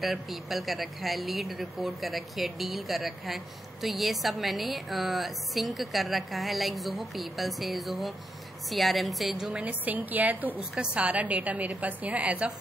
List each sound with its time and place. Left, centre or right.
0.0 s speech: centre
9.6 s a woman's voice: centre